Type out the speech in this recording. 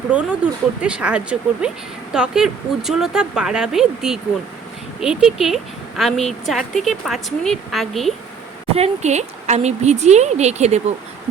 ব্রণ দূর করতে সাহায্য করবে, ত্বকের উজ্জ্বলতা বাড়াবে দ্বিগুণ। এটিকে আমি 4 থেকে 5 মিনিট আগেই জাফরানকে আমি ভিজিয়ে রেখে দেব।